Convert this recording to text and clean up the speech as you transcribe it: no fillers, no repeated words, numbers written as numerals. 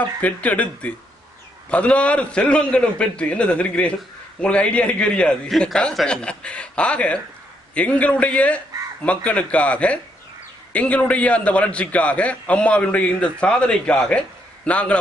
பெற்றெடுத்து 16 செல்வங்களும் பெற்று என்ன சிரிக்கிறேன், உங்களுக்கு ஐடியா இருக்கு தெரியாது. ஆக எங்களுடைய மக்களுக்காக, எங்களுடைய அந்த வளர்ச்சிக்காக, அம்மாவினுடைய இந்த சாதனைக்காக நாங்கள்.